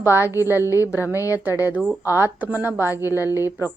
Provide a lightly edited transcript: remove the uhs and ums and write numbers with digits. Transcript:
ಬಾಗಿಲಲ್ಲಿ ಭ್ರಮೆಯ ತಡೆದು ಆತ್ಮನ ಬಾಗಿಲಲ್ಲಿ.